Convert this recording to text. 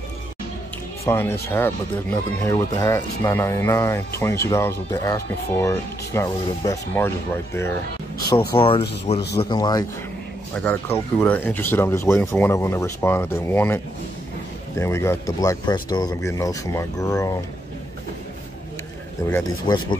Find this hat, but there's nothing here with the hat. It's $9.99, $22 what they're asking for it. It's not really the best margins right there. So far, this is what it's looking like. I got a couple people that are interested. I'm just waiting for one of them to respond if they want it. Then we got the black Prestos. I'm getting those for my girl. Then we got these Westbrook.